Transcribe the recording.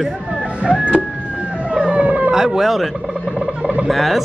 I weld it. Nah, that's